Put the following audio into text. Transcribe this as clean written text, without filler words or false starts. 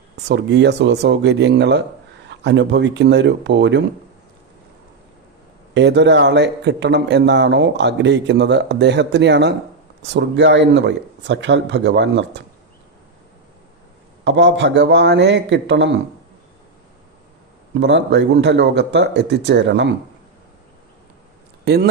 സ്വർഗീയ സുഖസൗകര്യങ്ങൾ അനുഭവിക്കുന്നവർ പോലും ഏതൊരാളെ കിട്ടണം എന്നാണോ ആഗ്രഹിക്കുന്നത് അദ്ദേഹത്തിനെയാണ് സ്വർഗായൻ എന്ന് പറയുക, സാക്ഷാൽ ഭഗവാൻ എന്നർത്ഥം. അപ്പോൾ ആ ഭഗവാനെ കിട്ടണം എന്ന് പറഞ്ഞാൽ വൈകുണ്ഠ ലോകത്ത് എത്തിച്ചേരണം എന്ന്.